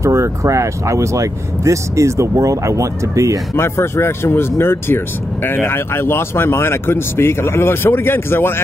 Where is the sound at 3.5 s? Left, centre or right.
Left.